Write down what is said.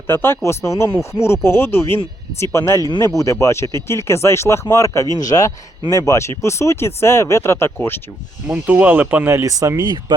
А так, в основному, в хмуру погоду він ці панелі не буде бачити. Тільки зайшла хмарка, він вже не бачить. По суті, це витрата коштів. Монтували панелі самі.